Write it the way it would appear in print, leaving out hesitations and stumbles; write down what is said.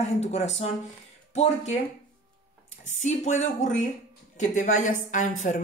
En tu corazón, porque sí puede ocurrir que te vayas a enfermar.